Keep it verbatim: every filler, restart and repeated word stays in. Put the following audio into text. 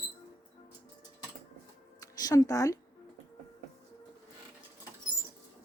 Шанталь.